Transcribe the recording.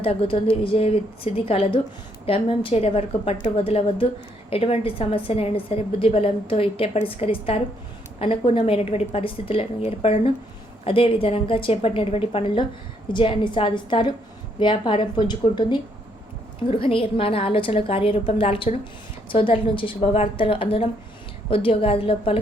తగ్గుతుంది. విజయ సిద్ధి కలదు. గమ్యం చేరే వరకు పట్టు వదలవద్దు. ఎటువంటి సమస్యనైనా సరే బుద్ధిబలంతో ఇట్టే పరిష్కరిస్తారు. అనుకూలమైనటువంటి పరిస్థితులను ఏర్పడను. అదే విధంగా చేపట్టినటువంటి పనుల్లో విజయాన్ని సాధిస్తారు. వ్యాపారం పుంజుకుంటుంది. గృహ నిర్మాణ ఆలోచనలు కార్యరూపం దాల్చును. సోదరుల నుంచి శుభవార్తలు అందునం. ఉద్యోగాల్లో పలు.